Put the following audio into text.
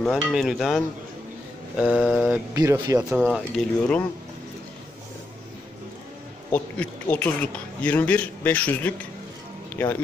Ben menüden bira fiyatına geliyorum. 30'luk 21, 500'lük yani.